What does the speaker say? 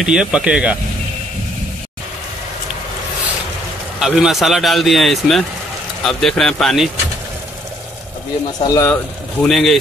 ये पकेगा। अभी मसाला डाल दिए हैं इसमें, अब देख रहे हैं पानी। अब ये मसाला भूनेंगे।